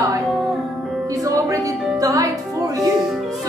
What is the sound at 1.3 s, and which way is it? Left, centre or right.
Music, right.